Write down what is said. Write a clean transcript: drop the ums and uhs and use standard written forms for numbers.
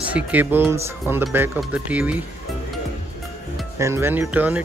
See cables on the back of the TV, and when you turn it